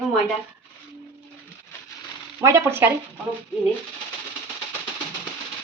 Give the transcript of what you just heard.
ময়দা, ময়দা পরিষ্কার, কোনো ই নেই।